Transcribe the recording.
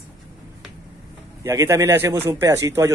Y aquí también le hacemos un pedacito a